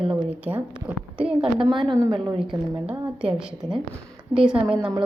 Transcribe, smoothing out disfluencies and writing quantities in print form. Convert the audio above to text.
വെള്ളം ഒഴിക്കാം. ഒത്തിരി കണ്ടമാനമൊന്നും വെള്ളം ഒഴിക്കൊന്നും വേണ്ട, അത്യാവശ്യത്തിന്. എന്നിട്ട് ഈ സമയം നമ്മൾ